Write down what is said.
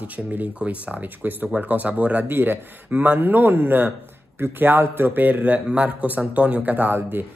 E Milinkovic-Savic. Questo qualcosa vorrà dire, ma non più che altro per Marcos Antonio Cataldi.